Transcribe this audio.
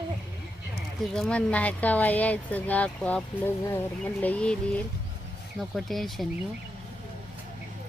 तिचं म्हणणं आहे कवा यायचं गाको आपलं घर. म्हणलं येईल येईल, नको टेन्शन घेऊ.